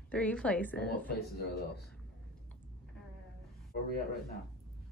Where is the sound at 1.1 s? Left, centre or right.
Left.